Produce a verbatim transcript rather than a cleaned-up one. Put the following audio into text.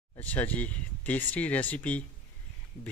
अच्छा जी, तीसरी रेसिपी।